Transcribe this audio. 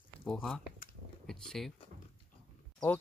Poha, hit save. Okay.